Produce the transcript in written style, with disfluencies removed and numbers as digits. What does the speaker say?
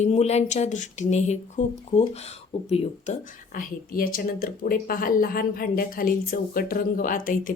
मुलांच्या दृष्टीने हे खूप खूप उपयुक्त आहेत. याच्यानंतर पुढे पहा, लहान भांड्याखालील चौकट रंग. आता इथे.